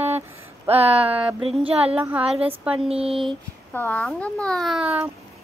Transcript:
பிரிஞ்சால்லாம் harvest பண்ணி வாங்கம்மா.